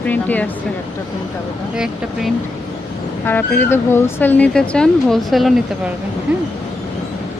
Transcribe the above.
প্রিন্টই আছে। একটা প্রিন্ট আলাদা। একটা প্রিন্ট। আর আপনি যদি হোলসেল নিতে চান, হোলসেলও নিতে পারবেন। হ্যাঁ।